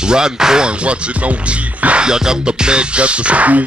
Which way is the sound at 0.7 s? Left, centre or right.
Right.